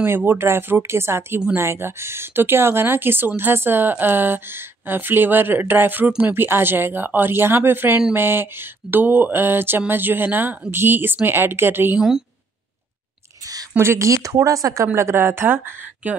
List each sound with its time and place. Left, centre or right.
0.0 s a woman's voice: right
13.7 s speech: right
15.0 s a woman's voice: right